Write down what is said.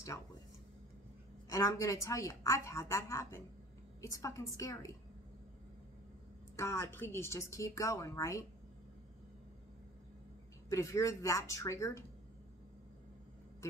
Dealt with. And I'm going to tell you, I've had that happen. It's fucking scary. God, please just keep going, right? But if you're that triggered,